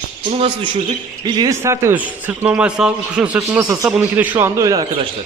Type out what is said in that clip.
Bunu nasıl düşürdük? Bildiğiniz tertemiz. Sırt normal sağlıklı kuşun sırtı nasılsa bununki de şu anda öyle arkadaşlar.